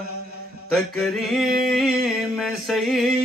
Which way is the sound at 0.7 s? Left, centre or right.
Centre.